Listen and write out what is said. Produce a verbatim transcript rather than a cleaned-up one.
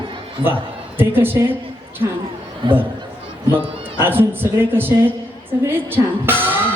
वा, ते कसे आहेत? छान. बर, मग अजून सगळे कसे आहेत? सगळेच छान.